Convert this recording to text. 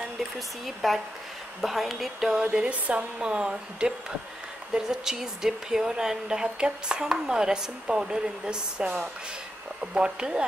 And if you see back behind it, there is some dip. There is a cheese dip here, and I have kept some rasam powder in this bottle.